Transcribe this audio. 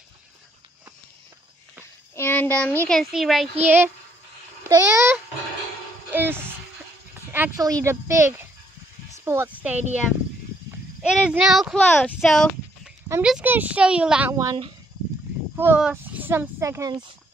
And you can see right here, there is actually the big sports stadium. It is now closed, so I'm just going to show you that one for some seconds.